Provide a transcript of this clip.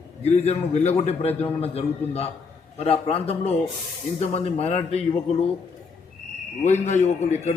గిరిజనులను వెళ్ళగొట్టే ప్రయత్నం ఏమన్నా జరుగుతుందా? మరి ఆ ప్రాంతంలో ఇంతమంది మైనారిటీ యువకులు, రోహింగ్యా యువకులు ఎక్కడి